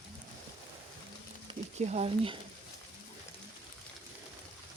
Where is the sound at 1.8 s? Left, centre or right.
Right.